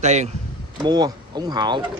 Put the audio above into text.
Tiền mua ủng hộ.